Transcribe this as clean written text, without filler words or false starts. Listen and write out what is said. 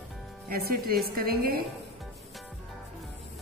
ऐसे ट्रेस करेंगे।